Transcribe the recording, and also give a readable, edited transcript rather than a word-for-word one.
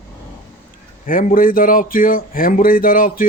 Hem burayı daraltıyor, hem burayı daraltıyor.